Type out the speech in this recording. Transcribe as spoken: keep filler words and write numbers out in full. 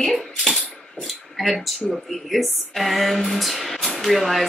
I had two of these and realized